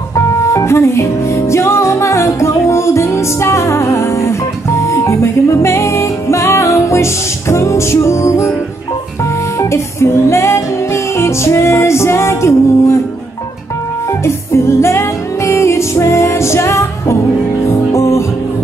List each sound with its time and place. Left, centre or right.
0.1 s music: left
9.6 s music: left
14.2 s music: left